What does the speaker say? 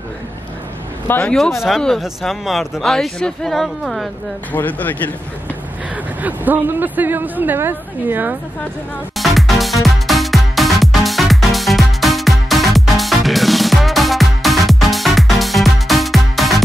Ben Yoktu. Sen vardın. Ayşe falan vardı. Tuvaletlere gelip. Dondurma seviyor musun demezsin ya.